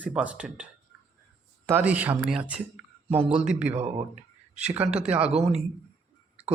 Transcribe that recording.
Bus stand, তারই সামনে আছে মঙ্গলদ্বীপ বিবাহ ভবন। সেখানটাতে আগমনী।